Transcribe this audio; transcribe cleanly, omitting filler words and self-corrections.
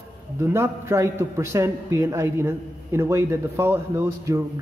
Do not try to present PNID in a way that follows